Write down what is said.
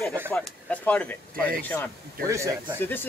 Yeah, that's part of it. Part of the charm. What is that thing? So this